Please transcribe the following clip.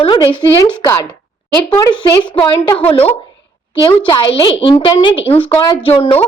হলো residents card. এরপরে শেষ পয়েন্টটা হলো, কেউ চাইলে ইন্টারনেট ইউজ করার জন্য।